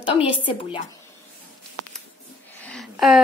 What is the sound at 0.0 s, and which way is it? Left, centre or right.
Speech, left.